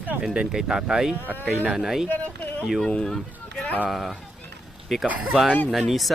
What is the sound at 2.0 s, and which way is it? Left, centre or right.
Speech, left.